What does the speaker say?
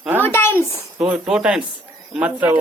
Two times. Two times. ಮತ್ತ.